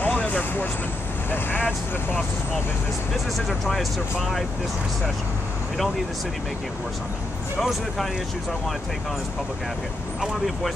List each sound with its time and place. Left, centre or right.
0.0 s vehicle: left
3.3 s speech: centre
10.2 s speech: centre